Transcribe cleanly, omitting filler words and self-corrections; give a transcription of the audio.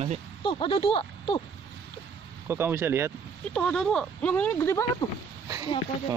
Tuh, ada dua. Tuh. Kok kamu bisa lihat? Itu ada dua. Yang ini gede banget tuh. Ini aku aja.